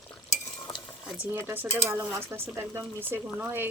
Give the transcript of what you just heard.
আর ঝিঙেটার সাথে ভালো মশলার সাথে একদম মিশে ঘন হয়ে।